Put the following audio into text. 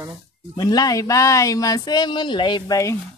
मोनलायबाय मासे मोनलायबाय।